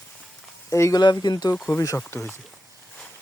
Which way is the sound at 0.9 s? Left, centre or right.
Left.